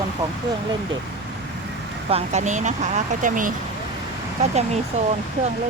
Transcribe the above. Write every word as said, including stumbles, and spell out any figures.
นของเครื่องเล่นเด็ก ฝั่งกันนี้นะคะ ก็จะมี ก็จะมีโซนเครื่องเล่น